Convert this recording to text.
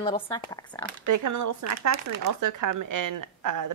Little snack packs now. They come in little snack packs, and they also come in the